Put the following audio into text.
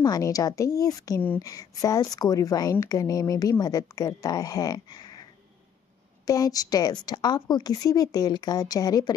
माने जाते हैं। ये स्किन सेल्स को रिवाइंड करने में भी मदद करता है। पैच टेस्ट, आपको किसी भी तेल का चेहरे पर।